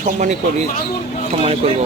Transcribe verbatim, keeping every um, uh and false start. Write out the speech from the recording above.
সম্মানই করি, সম্মানই করবো।